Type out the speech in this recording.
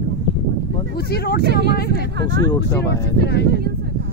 उसी रोड से हम आए हैं, उसी रोड से हम आए हैं। देखिए।